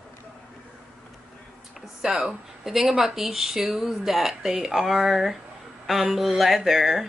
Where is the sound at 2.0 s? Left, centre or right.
Centre.